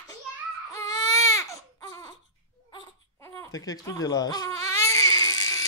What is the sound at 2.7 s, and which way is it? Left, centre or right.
Crying, centre.